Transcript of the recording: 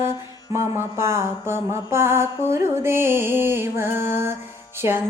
मम पापमपाकुरु देव.